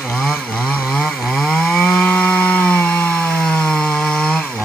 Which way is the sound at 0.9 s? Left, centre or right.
Centre.